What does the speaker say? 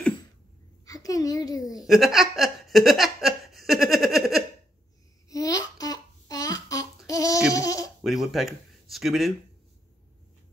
How can you do it? Scooby, Woody Woodpecker, Scooby-Doo.